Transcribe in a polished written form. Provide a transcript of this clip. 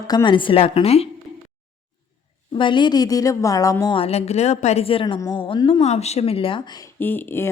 ഒക്കെ മനസ്സിലാക്കണേ. വലിയ രീതിയിൽ വളമോ അല്ലെങ്കിൽ പരിചരണമോ ഒന്നും ആവശ്യമില്ല ഈ.